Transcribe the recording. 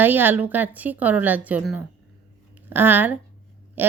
তাই আলু কাটছি করলার জন্য। আর।